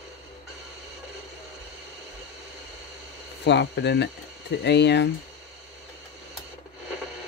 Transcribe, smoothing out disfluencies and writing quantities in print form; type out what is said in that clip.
Flop it in to AM.